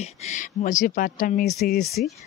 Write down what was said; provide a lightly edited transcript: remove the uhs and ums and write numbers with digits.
ମଝି ପାର୍ଟଟା ମିସ୍ ହେଇଯାଇସି।